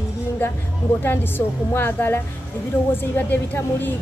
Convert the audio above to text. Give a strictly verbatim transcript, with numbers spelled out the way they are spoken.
Ng'otandise okumwagala, ebirowoozo ebibadde bitamuliiko.